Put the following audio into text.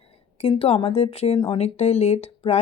কিন্তু আমাদের ট্রেন অনেকটাই লেট, প্রায়।